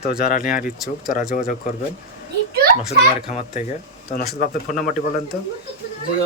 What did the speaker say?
তো যারা নেওয়ার ইচ্ছুক তারা যোগাযোগ করবেন নসুদ ভাইয়ের খামার থেকে। তো নসুদ ভাই, আপনার ফোন নাম্বারটি বলেন তো।